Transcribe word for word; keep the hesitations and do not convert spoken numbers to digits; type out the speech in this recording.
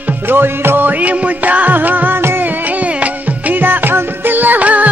روئي روئي منهنجا هاڻي هيڙا.